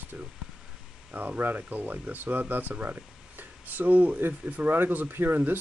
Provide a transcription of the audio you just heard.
To radical like this. So that's a radical. So if radicals appear in this